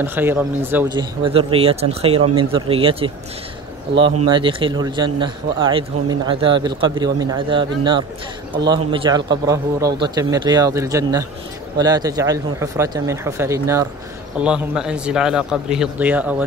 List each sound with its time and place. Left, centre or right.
0.0 s speech: centre
4.3 s a man's voice: centre